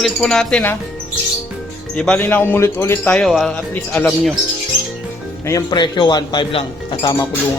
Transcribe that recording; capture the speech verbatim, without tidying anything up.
Ulit po natin ha. Di bali na umulit-ulit tayo, ah, at least alam nyo. Na yung presyo one five lang, kasama kulungan.